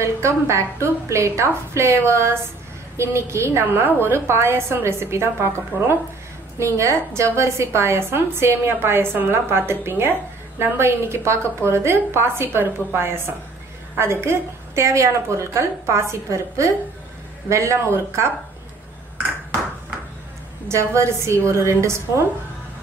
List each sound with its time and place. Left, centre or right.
0.0 s a woman's voice: right
20.6 s a woman's voice: right